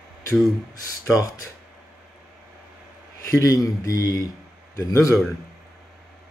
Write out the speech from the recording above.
To start heating the nozzle.